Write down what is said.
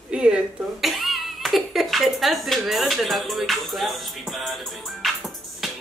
¿Y esto? Espérate, espérate, no comenzar.